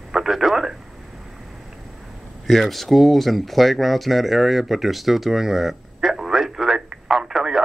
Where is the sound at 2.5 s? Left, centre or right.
Centre.